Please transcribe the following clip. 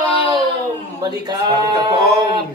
มสวัสดีครับ สวัสดีครับผม.